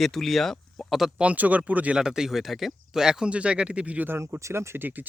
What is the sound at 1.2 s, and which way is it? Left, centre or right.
Speech, right.